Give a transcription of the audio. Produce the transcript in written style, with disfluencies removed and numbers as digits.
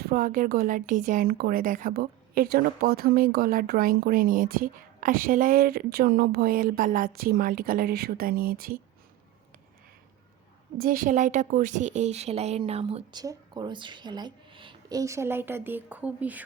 ফ্রকের গলার ডিজাইন করে দেখাবো। এর জন্য প্রথমে গলার ড্রয়িং করে নিয়েছি আর সেলাইয়ের জন্য ভয়েল বা লাচ্ছি মাল্টি কালারের সুতা নিয়েছি। যে সেলাইটা করছি এই সেলাইয়ের নাম হচ্ছে ক্রস সেলাই। এই সেলাইটা দিয়ে খুবই